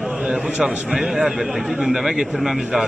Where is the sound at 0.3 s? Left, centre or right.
Right.